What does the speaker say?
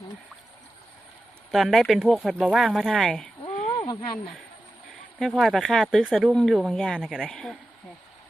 ตอนได้เป็นพวกผัดบ่ว่างมาถ่าย โอ้บางหันน่ะ แม่พลอยปลาค่าตึกสะดุ้งอยู่บางอย่างนะก็ได้ พวกแท้